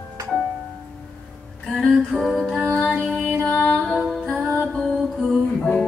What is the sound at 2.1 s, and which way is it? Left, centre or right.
Music, centre.